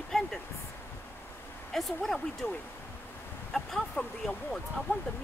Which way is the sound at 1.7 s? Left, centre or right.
Centre.